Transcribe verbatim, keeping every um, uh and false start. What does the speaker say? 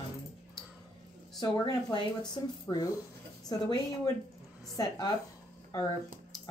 So we're gonna play with some fruit. So the way you would set up our